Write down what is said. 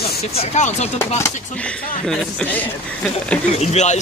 If that counts, I've done it about 600 times. You'd be like.